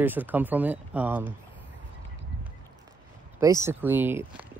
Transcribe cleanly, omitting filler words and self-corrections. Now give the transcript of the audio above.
Would come from it. Basically,